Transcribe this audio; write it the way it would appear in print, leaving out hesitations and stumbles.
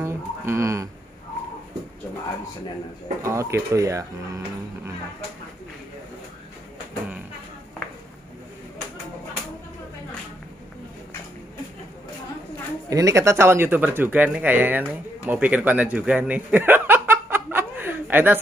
Cuma hari Senin aja. Oh gitu ya. Ini nih kata calon YouTuber juga nih kayaknya nih, mau bikin konten juga nih. Ayo.